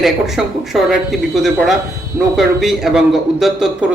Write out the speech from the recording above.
Record সংখ্যক শরণার্থী বিপদে পড়া নৌকাডুবি এবং উদ্ধার তৎপরতা।